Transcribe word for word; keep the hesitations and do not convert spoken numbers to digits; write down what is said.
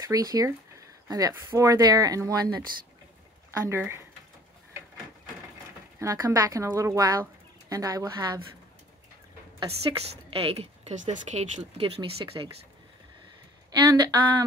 Three here. I've got four there and one that's under. And I'll come back in a little while and I will have a sixth egg, because this cage gives me six eggs. And um,